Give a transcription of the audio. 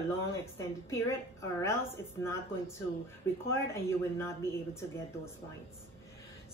Long extended period, or else it's not going to record and you will not be able to get those points.